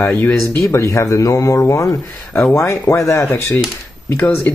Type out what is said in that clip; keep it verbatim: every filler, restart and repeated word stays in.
U S B, but you have the normal one. Uh, why, why that actually? Because it